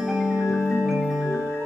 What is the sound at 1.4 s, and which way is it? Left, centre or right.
Music, left.